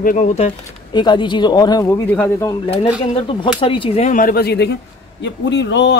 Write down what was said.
रुपये का होता है। एक आधी चीज़ और है वो भी दिखा देता हूँ। लाइनर के अंदर तो बहुत सारी चीज़ें हैं हमारे पास। ये देखें, ये पूरी रॉ।